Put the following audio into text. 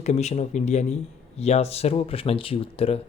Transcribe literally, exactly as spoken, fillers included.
Commission of इंडियानी या सर्व प्रश्नांची उत्तरं.